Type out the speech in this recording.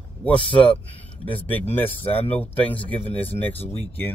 What's up? This Big Mister. I know Thanksgiving is next weekend.